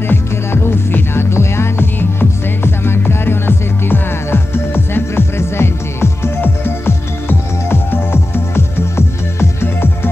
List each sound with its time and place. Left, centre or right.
0.1 s music: left